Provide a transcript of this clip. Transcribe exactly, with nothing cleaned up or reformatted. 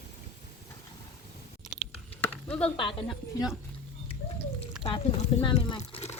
มาเบิ่งปลากันเถอะพี่น้อง ปลาเพิ่งเอาขึ้นมาใหม่ๆ